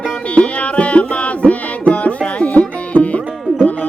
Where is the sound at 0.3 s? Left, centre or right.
Left.